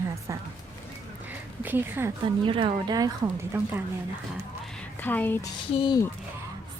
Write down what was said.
หาศาล โอเคค่ะ ตอนนี้เราได้ของที่ต้องการแล้วนะคะ ใครที่